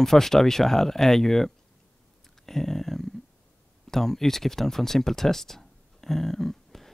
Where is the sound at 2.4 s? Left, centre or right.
Centre.